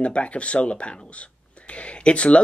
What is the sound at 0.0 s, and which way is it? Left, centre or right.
Speech, left.